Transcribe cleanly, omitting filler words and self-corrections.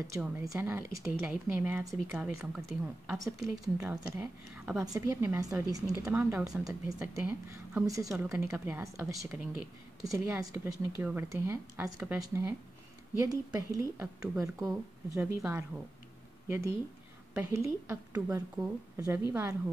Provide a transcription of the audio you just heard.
बच्चों, मेरे channel study life में मैं आप सभी का welcome करती हूँ। आप सबके लिए एक सुनहरा अवसर है। अब आप सभी अपने मैथ्स और रीजनिंग के तमाम डाउट्स हम तक भेज सकते हैं, हम उसे सॉल्व करने का प्रयास अवश्य करेंगे। तो चलिए आज के प्रश्न की ओर बढ़ते हैं। आज का प्रश्न है, यदि 1 अक्टूबर को रविवार हो, यदि 1 अक्टूबर को रविवार हो।